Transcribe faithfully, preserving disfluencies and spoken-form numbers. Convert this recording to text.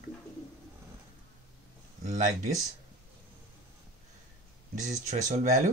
like this. This is threshold value.